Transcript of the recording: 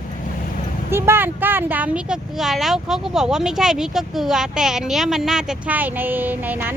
ที่บ้านก้านดำพริกเกลือแล้วเขาก็บอกว่าไม่ใช่พริกเกลือ แต่อันเนี้ยมันน่าจะใช่ในนั้น